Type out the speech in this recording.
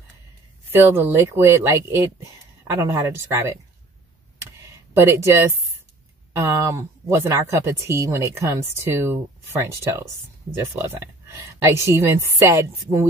Feel the liquid, like it, I don't know how to describe it, but it just wasn't our cup of tea when it comes to French toast. It just wasn't. Like she even said when we